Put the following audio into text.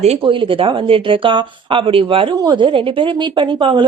அதே கோயிலுக்கு தான் வந்துட்டு இருக்கான். அப்படி வரும்போது ரெண்டு பேரும் மீட் பண்ணிப்பாங்களோ.